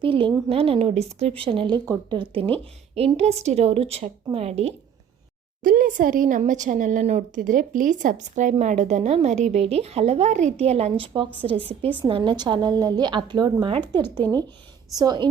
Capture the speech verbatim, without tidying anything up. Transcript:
ಲಿಂಕ್ನ ನಾನು ಡಿಸ್ಕ್ರಿಪ್ಷನಲ್ಲಿ ಕೊಟ್ಟಿರ್ತೀನಿ, ಇಂಟ್ರೆಸ್ಟ್ ಇರೋರು ಚೆಕ್ ಮಾಡಿ. ಮೊದಲನೇ ಸಾರಿ ನಮ್ಮ ಚಾನಲ್ನ ನೋಡ್ತಿದ್ರೆ ಪ್ಲೀಸ್ ಸಬ್ಸ್ಕ್ರೈಬ್ ಮಾಡೋದನ್ನು ಮರಿಬೇಡಿ. ಹಲವಾರು ರೀತಿಯ lunch box recipes ನನ್ನ ಚಾನಲ್ನಲ್ಲಿ ಅಪ್ಲೋಡ್ ಮಾಡ್ತಿರ್ತೀನಿ. ಸೊ.